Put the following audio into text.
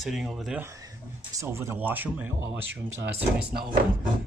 Sitting over there, it's over the washroom, and all washrooms ceiling is not open.